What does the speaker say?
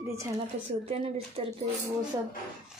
बिछाना पे सोते हैं ना, बिस्तर पे, वो सब।